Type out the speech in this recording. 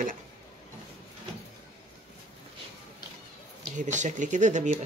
اهي بالشكل كده. ده بيبقى.